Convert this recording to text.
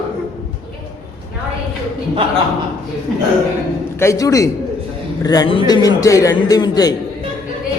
കഴിച്ചൂട്. 2 മിനിറ്റായി, 2 മിനിറ്റായി.